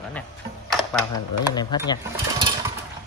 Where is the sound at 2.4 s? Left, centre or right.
Centre.